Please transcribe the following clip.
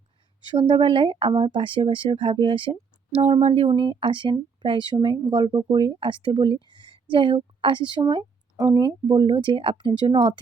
সন্ধ্যাবেলায় আমার পাশের বাসার ভাবি আসেন। নর্মালি উনি আসেন প্রায় সময়, গল্প করি, আসতে বলি। যাই হোক, আসার সময় উনি বলল যে আপনার জন্য।